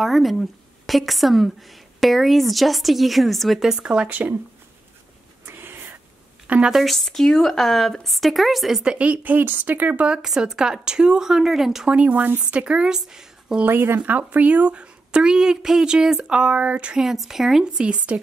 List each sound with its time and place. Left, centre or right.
0.0 s a woman's voice: centre
3.5 s speech: centre
5.4 s a sound: right
6.4 s a woman's voice: right
6.7 s a woman's voice: centre
8.8 s speech: right
10.0 s speech: centre
11.9 s a woman's voice: right; by 13.6 s centre
13.7 s a woman's voice: right
17.0 s speech: centre
17.7 s a woman's voice: right